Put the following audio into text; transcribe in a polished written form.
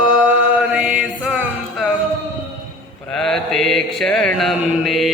నీ సొంతం, ప్రతి క్షణం నీ.